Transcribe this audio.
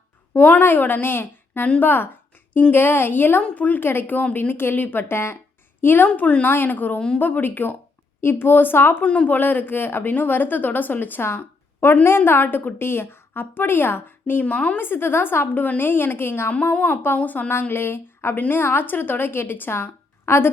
ஓநாய் உடனே, நண்பா, இங்கே இளம் புல் கிடைக்கும் அப்படின்னு கேள்விப்பட்டேன். இளம் புல்னா எனக்கு ரொம்ப பிடிக்கும். இப்போது சாப்பிட்ணும் போல இருக்குது அப்படின்னு வருத்தத்தோட சொல்லிச்சான். உடனே அந்த ஆட்டுக்குட்டி, அப்படியா, நீ மாமிசத்தை தான் சாப்பிடுவேன்னு எனக்கு எங்கள் அம்மாவும் அப்பாவும் சொன்னாங்களே அப்படின்னு ஆச்சரியத்தோட கேட்டுச்சான். அது.